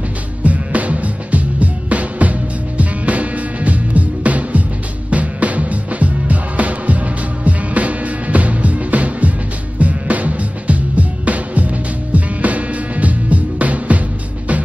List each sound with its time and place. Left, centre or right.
0.4 s music: right